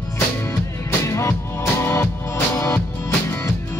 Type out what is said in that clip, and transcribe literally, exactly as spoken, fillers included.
Take me home.